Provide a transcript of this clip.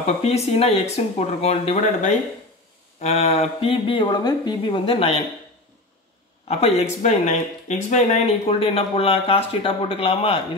அப்போ பிசினா எக்ஸ்ன்னு போட்டிருக்கோம், divided by BP எவ்வளவு? பிபி வந்து 9. அப்போ x by 9, x by 9 equal to என்ன போடலாம்? காஸ் டீட்டா போட்டுக்கலாமா?